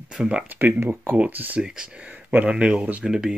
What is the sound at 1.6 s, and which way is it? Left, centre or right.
Speech, centre.